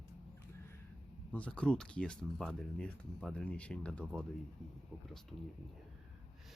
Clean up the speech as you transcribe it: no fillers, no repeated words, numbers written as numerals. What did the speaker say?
No za krótki jest ten badyl, nie? Ten badyl nie sięga do wody i po prostu nie.